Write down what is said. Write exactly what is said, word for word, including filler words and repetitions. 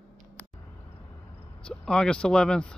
It's August eleventh.